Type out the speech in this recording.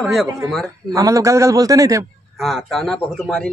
भैया बहुत मारे। हाँ, मतलब गलत गलत बोलते नहीं थे? हाँ, ताना बहुत मारी।